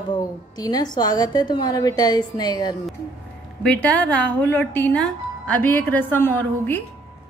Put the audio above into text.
बहू टीना, स्वागत है तुम्हारा बेटा इस नए घर में। बेटा राहुल और टीना, अभी एक रस्म और होगी।